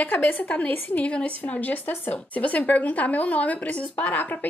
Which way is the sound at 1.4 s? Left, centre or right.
Left.